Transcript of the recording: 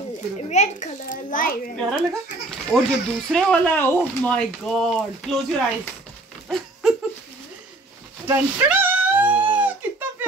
Red color, light red. प्यारा लगा। और जो दूसरे वाला है, ओह my God, close your eyes. कितना।